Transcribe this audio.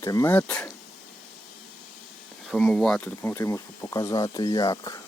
Мед, сформувати, допомогти йому показати, як.